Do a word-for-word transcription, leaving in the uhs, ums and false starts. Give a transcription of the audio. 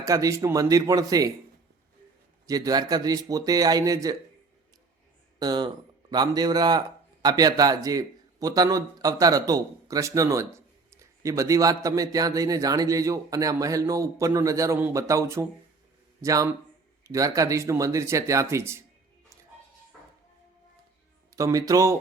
દ્વારકાધીશનું મંદિર પણ છે, જે દ્વારકાધીશ પોતે આવીને જ અ, રામદેવરા આપ્યા હતા, જે પોતાનો જ અવતાર હતો કૃષ્ણનો જ. એ બધી વાત તમે ત્યાં જઈને જાણી લેજો. અને આ મહેલનો ઉપરનો નજારો હું બતાવું છું, જ્યાં આમ દ્વારકાધીશનું મંદિર છે ત્યાંથી જ. તો મિત્રો.